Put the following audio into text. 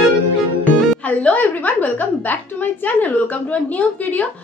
Hello everyone, welcome back to my channel, welcome to a new video.